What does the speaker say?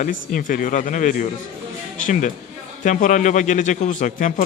Inferior adını veriyoruz. Şimdi temporal loba gelecek olursak temporal